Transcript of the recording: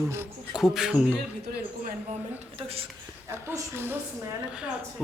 খুব সুন্দর। ভিতরে এরকম এনভায়রনমেন্ট, এটা এত সুন্দর স্মেল একটা আছে।